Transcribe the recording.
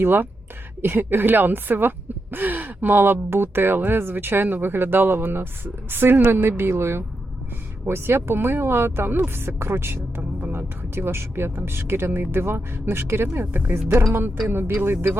Біла і глянцева мала б бути, але, звичайно, виглядала вона сильно не білою. Ось я помила там, ну все, коротше, там вона хотіла, щоб я там шкіряний диван, не шкіряний, а такий з дермантину білий диван.